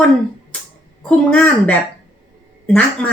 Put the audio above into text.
นคุมงานแบบหนักมาก